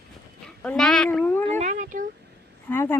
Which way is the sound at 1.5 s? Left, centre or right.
Right.